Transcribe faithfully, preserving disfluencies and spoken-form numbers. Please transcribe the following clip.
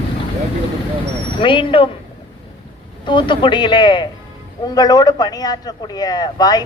மீண்டும் தூத்துக்குடியிலே உங்களோடு பணியாற்றக்கூடிய வாய்ப்பு.